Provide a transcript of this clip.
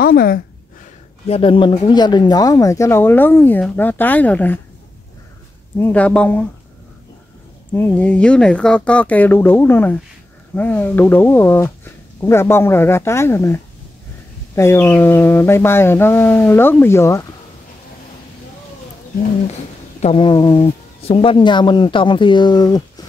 Mà gia đình mình cũng gia đình nhỏ mà chứ đâu có lớn gì đó, trái rồi nè, ra bông. Dưới này có cây đu đủ nữa nè, đu đủ cũng ra bông rồi, ra trái rồi nè. Đây nay mai nó lớn bây giờ. Trồng xung quanh nhà mình trồng thì.